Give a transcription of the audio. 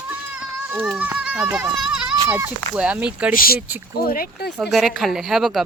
ओ, हा बघा, हा चिक्कू आहे. आम्ही इकडचे चिक्कू वगैरे खाल्ले. हा बघा.